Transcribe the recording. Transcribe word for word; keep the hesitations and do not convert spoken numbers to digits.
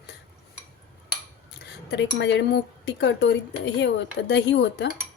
तर एक माझ्याकडे मोठी कटोरी हे होतं, दही होतं.